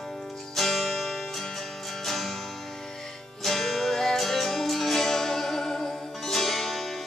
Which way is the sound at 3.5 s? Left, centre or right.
Centre.